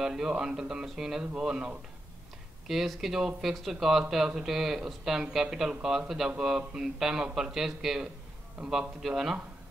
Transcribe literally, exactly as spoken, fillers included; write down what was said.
Value until the machine is worn out. कि इसकी जो फिक्स्ड कॉस्ट है, उस उस time capital cost, जब time of purchase के वक्त जो है ना।